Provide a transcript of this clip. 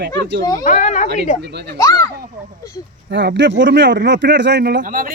அப்படியே பொறுமையாக அவர் பின்னாடி சாய் நல்லா.